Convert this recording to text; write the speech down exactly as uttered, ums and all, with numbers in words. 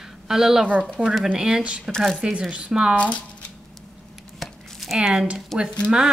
A little over a quarter of an inch because these are small. And with my